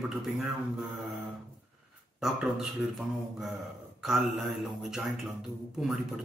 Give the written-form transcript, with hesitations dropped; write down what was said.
பட்டிருப்பீங்க, உங்கள் டாக்டர் வந்து சொல்லியிருப்பாங்க, உங்கள் காலில் இல்லை உங்கள் ஜாயிண்ட்டில் வந்து உப்பு மாதிரி.